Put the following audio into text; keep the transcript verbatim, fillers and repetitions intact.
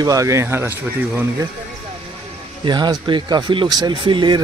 आ गए यहाँ राष्ट्रपति भवन के। यहाँ पे काफ़ी लोग सेल्फी ले रहे।